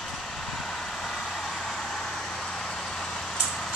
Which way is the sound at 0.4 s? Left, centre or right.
Centre.